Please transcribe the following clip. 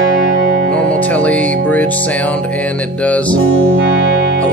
Normal Tele bridge sound, and it does a